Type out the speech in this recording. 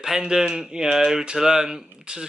Independent, you know, to learn to